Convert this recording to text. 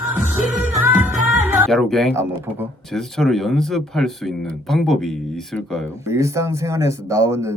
야로갱. 아뭐 퍼퍼. 제스처를 연습할 수 있는 방법이 있을까요? 일상생활에서 나오는.